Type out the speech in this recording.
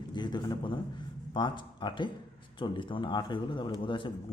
যেহেতু এখানে 15, 5 8 40, তার মানে 8 হয়ে গেলো। তারপরে কত আছে?